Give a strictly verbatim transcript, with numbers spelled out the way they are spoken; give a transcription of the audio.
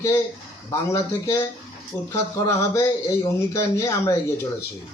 বাংলা থেকে উৎখাত করা হবে, এই অঙ্গীকার নিয়ে আমরা এগিয়ে চলেছি।